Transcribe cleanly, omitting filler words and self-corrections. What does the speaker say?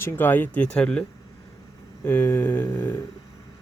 Için gayet yeterli.